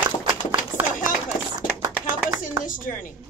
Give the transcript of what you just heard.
So help us. Help us in this journey.